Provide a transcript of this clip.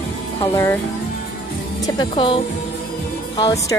Color, typical Hollister.